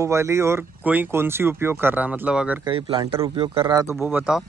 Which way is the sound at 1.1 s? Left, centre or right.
Right.